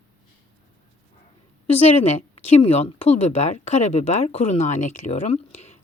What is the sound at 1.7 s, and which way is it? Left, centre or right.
Speech, centre.